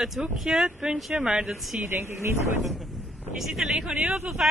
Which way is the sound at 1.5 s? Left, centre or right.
Centre.